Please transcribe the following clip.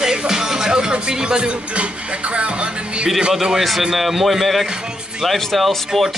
Even iets over Bidi Badu. Bidi Badu is een mooi merk. Lifestyle, sport.